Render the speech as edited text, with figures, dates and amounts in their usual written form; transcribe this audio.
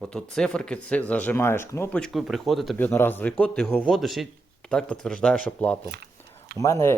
Отут циферки, зажимаєш кнопочку, приходить тобі одноразовий код, ти його вводиш і так підтверждаєш оплату. У мене.